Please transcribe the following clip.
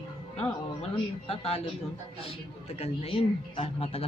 Oo, walang tatalo doon. Tagal na yun. Matagal.